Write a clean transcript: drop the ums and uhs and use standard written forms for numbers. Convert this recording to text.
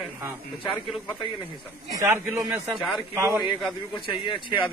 हाँ। तो 4 किलो बताइए नहीं सर। 4 किलो में सर 4 किलो एक आदमी को चाहिए, 6 आदमी।